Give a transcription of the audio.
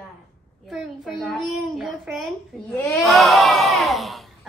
For you being a good friend? Yeah.